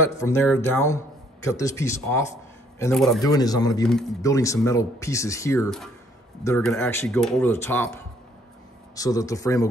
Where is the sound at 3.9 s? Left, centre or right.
Centre.